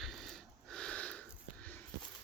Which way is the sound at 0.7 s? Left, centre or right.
Centre.